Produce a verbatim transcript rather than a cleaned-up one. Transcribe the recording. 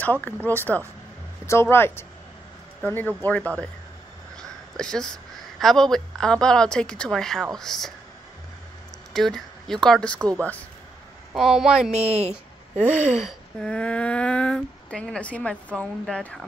Talking gross stuff. It's alright. No need to worry about it. Let's just... How about, we, how about I'll take you to my house? Dude, you guard the school bus. Oh, why me? Ugh. Uh, I'm gonna see my phone that I'm